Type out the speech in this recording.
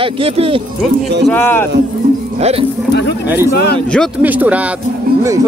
Equipe Junto Misturado. Junto Misturado.